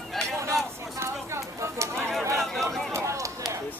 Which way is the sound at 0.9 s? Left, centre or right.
Right.